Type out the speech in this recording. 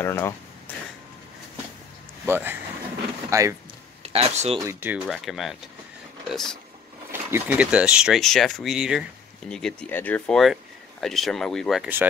I don't know. But I absolutely do recommend this. You can get the straight shaft weedeater and you get the edger for it. I just turned my weed whacker